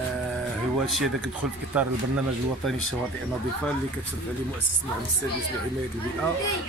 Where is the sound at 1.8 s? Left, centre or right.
Centre.